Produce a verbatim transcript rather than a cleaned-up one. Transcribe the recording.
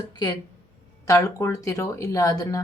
ತಳ್ಕೊಳ್ತಿರೋ ಇಲ್ಲ ಅದನ್ನು.